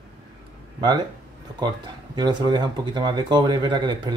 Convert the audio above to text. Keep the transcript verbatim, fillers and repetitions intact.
¿Vale? Lo corta. Yo le suelo dejar un poquito más de cobre, es verdad que desperdicio.